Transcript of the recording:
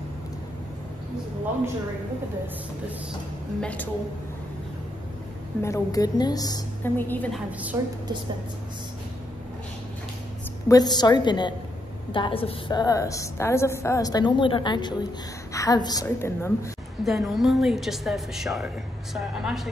This is luxury. Look at this. This metal goodness. And we even have soap dispensers with soap in it. That is a first. That is a first. They normally don't actually have soap in them. They're normally just there for show. So I'm actually